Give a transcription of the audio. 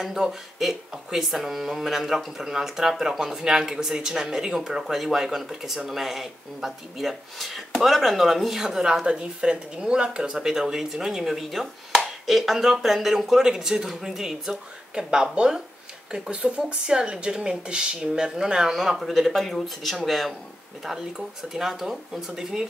E ho questa, non me ne andrò a comprare un'altra, però quando finirà anche questa di H&M ricomprerò quella di Wycon perché secondo me è imbattibile. Ora prendo la mia adorata Different di Mulac, che lo sapete, la utilizzo in ogni mio video, e andrò a prendere un colore che di solito non utilizzo, che è Bubble, che è questo fucsia leggermente shimmer, non ha proprio delle pagliuzze, diciamo che è un metallico, satinato, non so definirlo.